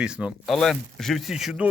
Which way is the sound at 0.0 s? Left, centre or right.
Centre.